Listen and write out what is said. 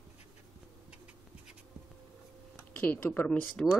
Okey, itu permis 2.